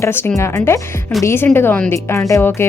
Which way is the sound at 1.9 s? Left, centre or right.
Left.